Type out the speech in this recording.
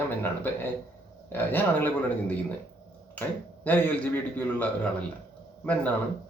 മെന്നാണ്. ഇപ്പം ഞാൻ ആണുങ്ങളെ പോലെയാണ് ചിന്തിക്കുന്നത്. ഞാൻ ഈ LGBTQയിലുള്ള ഒരാളല്ല, മെന്നാണ്.